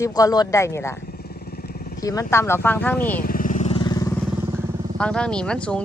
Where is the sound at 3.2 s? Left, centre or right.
Left.